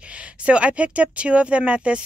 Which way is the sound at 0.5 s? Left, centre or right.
Right.